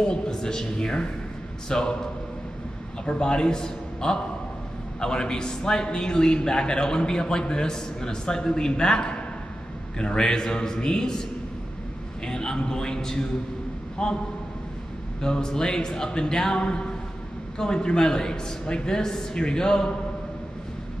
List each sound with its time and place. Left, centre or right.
0.0 s a man's voice: centre
3.1 s a man's voice: left
12.3 s a man's voice: centre
15.2 s a man's voice: centre